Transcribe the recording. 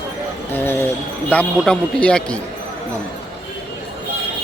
দাম মোটামুটি একই দাম।